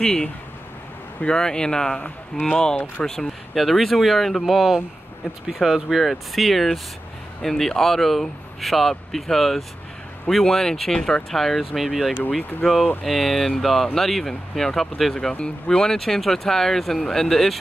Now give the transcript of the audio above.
We are in a mall for some, yeah, the reason we are in the mall, it's because we are at Sears in the auto shop, because we went and changed our tires maybe like a week ago, and not even, you know, a couple days ago. We went and changed our tires, and the issue